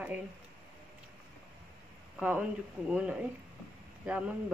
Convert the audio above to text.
Kain. Kaon jud ko una eh. Lamon ba?